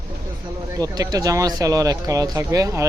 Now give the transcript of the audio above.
প্রত্যেকটা জামার সালোয়ার এক কালার থাকবে। আর